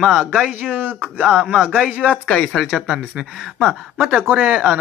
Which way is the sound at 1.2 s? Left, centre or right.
Centre.